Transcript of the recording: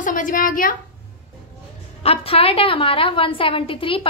समझ में आ गया। अब थर्ड है हमारा 173।